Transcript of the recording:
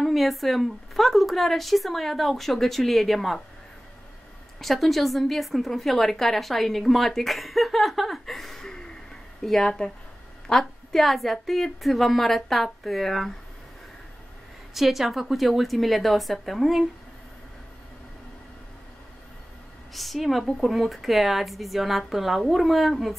Anume să fac lucrarea și să mai adaug și o găciulie de mac. Și atunci eu zâmbesc într-un fel oarecare așa enigmatic. Iată. Pe azi atât, v-am arătat ceea ce am făcut eu ultimele 2 săptămâni. Și mă bucur mult că ați vizionat până la urmă.